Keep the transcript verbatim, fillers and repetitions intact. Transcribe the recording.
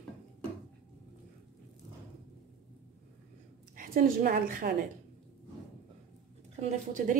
حتى نجمع الخليط. كنضيفو تدريجيا.